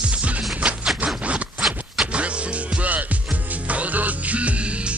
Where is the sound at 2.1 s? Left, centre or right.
Right.